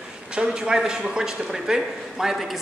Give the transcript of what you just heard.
Якщо ви відчуваєте, що ви хочете прийти, маєте якісь